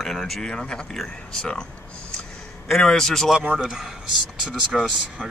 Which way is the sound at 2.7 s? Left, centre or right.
Centre.